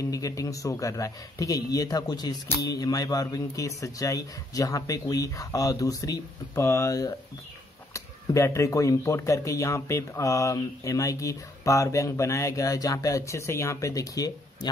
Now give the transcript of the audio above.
Indicating show कर रहा है, ठीक है। ये था कुछ इसकी MI power bank की सच्चाई, जहाँ पे कोई दूसरी बैटरी को इंपोर्ट करके यहाँ पे MI की पावर बैंक बनाया गया है, जहाँ पे अच्छे से यहाँ पे देखिए।